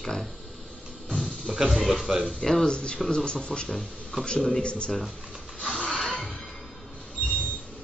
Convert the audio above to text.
Geil. Man kann es übertreiben. Ja, aber ich könnte mir sowas noch vorstellen. Kommt bestimmt im nächsten Zelda.